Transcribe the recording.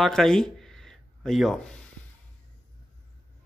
Placa aí. Aí, ó.